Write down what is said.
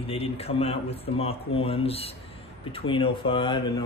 They didn't come out with the Mach 1s between 05 and